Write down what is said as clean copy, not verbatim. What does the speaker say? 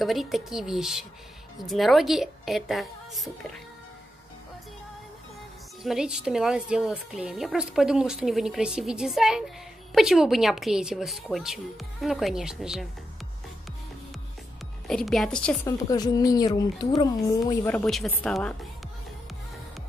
Говорит такие вещи. Единороги — это супер. Смотрите, что Милана сделала с клеем. Я просто подумала, что у него некрасивый дизайн. Почему бы не обклеить его скотчем? Ну, конечно же. Ребята, сейчас вам покажу мини-рум-тур моего рабочего стола.